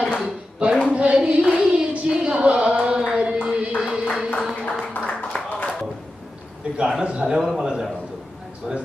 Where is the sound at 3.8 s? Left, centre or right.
Centre.